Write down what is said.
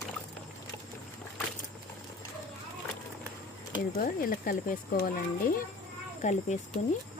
ఇదిగో ఇలా కలిపేసుకోవాలండి. కలిపేసుకుని.